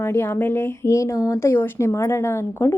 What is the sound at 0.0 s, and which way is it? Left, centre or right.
Speech, left.